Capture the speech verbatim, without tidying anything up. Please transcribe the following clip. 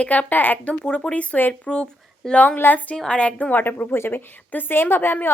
মেকআপটা একদম পুরোপুরি sweat proof, long lasting আর একদম ওয়াটারপ্রুফ হয়ে যাবে। তো সেমভাবে আমি।